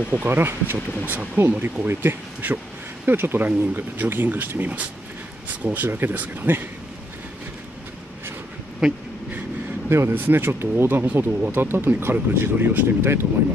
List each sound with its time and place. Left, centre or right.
0.1 s speech: right
9.8 s speech: right